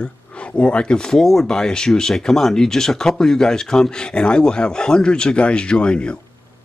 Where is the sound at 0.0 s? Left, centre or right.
Left.